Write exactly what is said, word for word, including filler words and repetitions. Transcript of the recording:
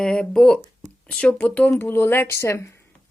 Бо щоб потім було легше.